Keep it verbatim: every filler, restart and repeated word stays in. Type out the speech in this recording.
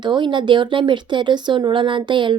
ಇನ್ನು ದೇವ್ರನ್ನ ಮೆಟ್ತಾಯಿದ್ರು. ಸೊ ನೋಡೋಣ ಅಂತ.